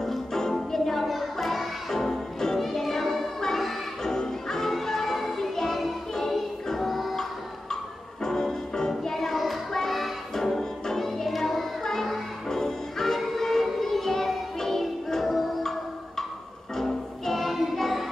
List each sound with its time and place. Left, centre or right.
0.0 s music: centre
8.2 s music: centre